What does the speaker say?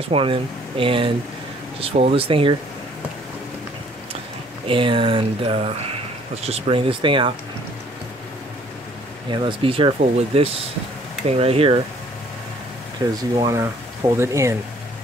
Transform them and just fold this thing here, and let's just bring this thing out, and let's be careful with this thing right here because you want to fold it in.